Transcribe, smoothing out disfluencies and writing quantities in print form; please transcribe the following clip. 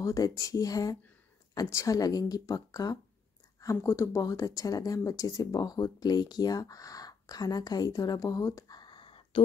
बहुत अच्छी है, अच्छा लगेंगी पक्का। हमको तो बहुत अच्छा लगा, हम बच्चे से बहुत प्ले किया, खाना खाई थोड़ा बहुत। तो।